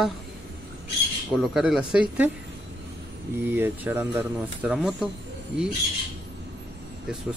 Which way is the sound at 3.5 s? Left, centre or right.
Centre.